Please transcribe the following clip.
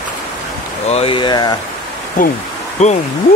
Oh yeah. Boom, boom.